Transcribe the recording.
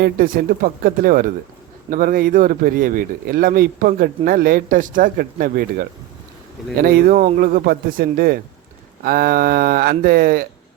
8 send பக்கத்துலேயே வருது. இந்த பாருங்கள், இது ஒரு பெரிய வீடு. எல்லாமே இப்போ கட்டின லேட்டஸ்ட்டாக கட்டின வீடுகள். ஏன்னா இதுவும் உங்களுக்கு 10 சென்ட்டு அந்த.